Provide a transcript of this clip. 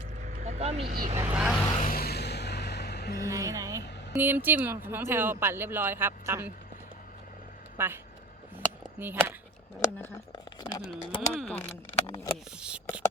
แล้วก็มีอีกนะคะ ไหนไหนนี่น้ำจิ้มของแพลวปั่นเรียบร้อยครับตำไป นี่ค่ะ แล้วนะคะ อื้อหือ เพราะว่ากล่องมันเหนียวเหนียว